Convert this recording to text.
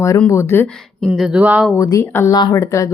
வரும்போது இந்த துஆ ஓதி அல்லாஹ்விடத்தில்.